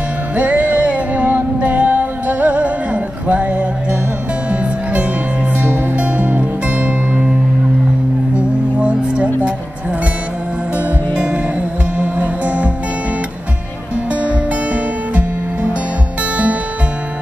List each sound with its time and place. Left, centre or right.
0.4 s music: right
8.4 s music: right
11.1 s music: right
14.1 s music: right